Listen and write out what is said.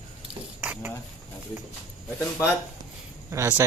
Nah, Patrick. Fighter 4. Rasa.